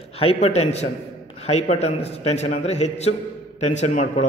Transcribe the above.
Hyper tension ಅಂದರೆ ಹೆಚ್ಚು tension ಮಾಡ್ಕೊಳ್ಳೋ.